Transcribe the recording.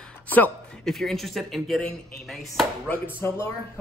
So if you're interested in getting a nice rugged snowblower,